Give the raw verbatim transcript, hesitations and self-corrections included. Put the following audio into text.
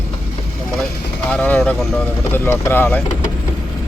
നമ്മൾ ആരാണ് ഇവിടെ കൊണ്ടുവന്നത്, ഇവിടുത്തെ ലോക്കൽ ആളെ.